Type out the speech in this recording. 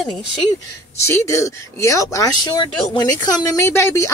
She do. Yep, I sure do. When it come to me, baby,